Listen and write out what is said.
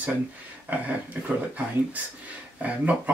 Acrylic paints. Not